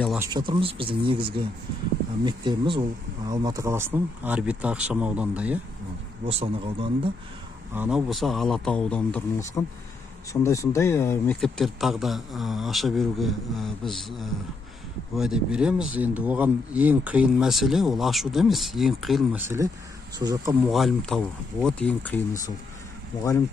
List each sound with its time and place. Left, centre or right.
0.2 s speech: centre
6.2 s speech: centre
7.7 s speech: centre
20.7 s speech: centre